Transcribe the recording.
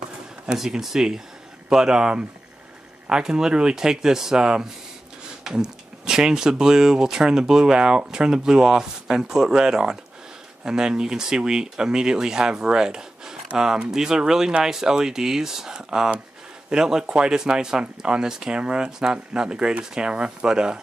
as you can see. But I can literally take this and change the blue. We'll turn the blue out, turn the blue off, and put red on. And then you can see we immediately have red. These are really nice LEDs. They don't look quite as nice on this camera. It's not the greatest camera, but